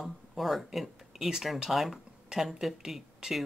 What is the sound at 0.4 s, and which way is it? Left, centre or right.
Speech, centre.